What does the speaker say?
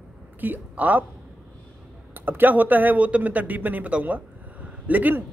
कि आप, अब क्या होता है वो तो मैं इतना डीप में नहीं बताऊंगा, लेकिन।